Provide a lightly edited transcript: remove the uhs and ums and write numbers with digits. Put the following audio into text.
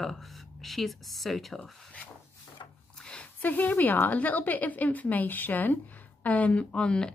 She's so tough. So here we are, a little bit of information on